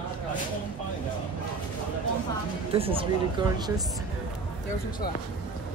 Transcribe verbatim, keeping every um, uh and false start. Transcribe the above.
This is really gorgeous.